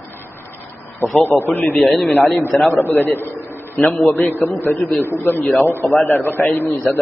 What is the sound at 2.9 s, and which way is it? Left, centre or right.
A man's voice, left.